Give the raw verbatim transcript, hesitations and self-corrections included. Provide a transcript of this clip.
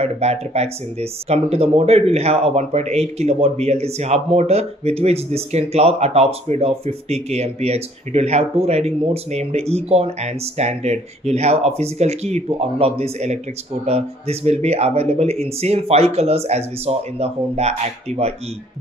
Battery packs in this. Coming to the motor, it will have a one point eight kilowatt B L D C hub motor with which this can clock a top speed of fifty kilometers per hour. It will have two riding modes named Econ and Standard. You'll have a physical key to unlock this electric scooter. This will be available in same five colors as we saw in the Honda Activa E.